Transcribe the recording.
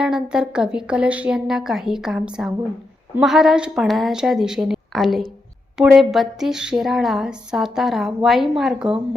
नंतर कवी कलश यांना काही काम सांगून महाराज पन्हाळ्याच्या दिशेने आले. पुढे 32 शिराळा, सातारा, वाई मार्ग.